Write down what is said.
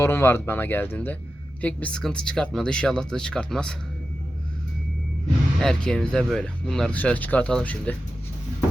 Sorun vardı bana geldiğinde. Pek bir sıkıntı çıkartmadı. İnşallah da çıkartmaz. Erkeğimiz de böyle. Bunları dışarı çıkartalım şimdi.